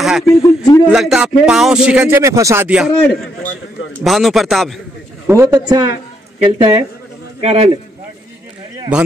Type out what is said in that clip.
है, लगता पांव शिकंजे में फंसा दिया भानु प्रताप। बहुत अच्छा खेलता है करण।